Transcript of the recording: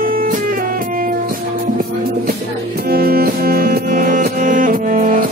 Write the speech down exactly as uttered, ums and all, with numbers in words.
(no speech)